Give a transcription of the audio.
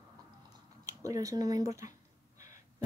Pero eso no me importa.